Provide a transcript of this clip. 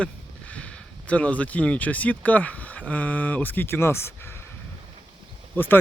Це у нас затінююча сітка, оскільки у нас останні.